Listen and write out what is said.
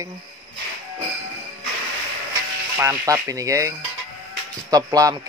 Mantap ini, geng. Stop plum.